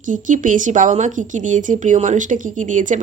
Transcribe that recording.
কি কি পেয়েছি, বাবা মা কী কী দিয়েছে, প্রিয় মানুষটা কী কী দিয়েছে।